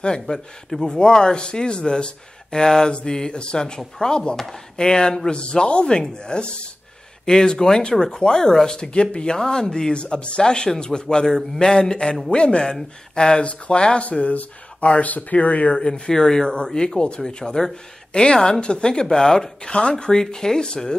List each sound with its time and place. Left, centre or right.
0.0 s speech: centre
14.0 s speech: left
15.9 s speech: centre